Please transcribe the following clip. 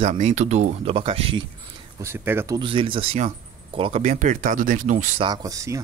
Do abacaxi. Você pega todos eles assim, ó, coloca bem apertado dentro de um saco assim, ó.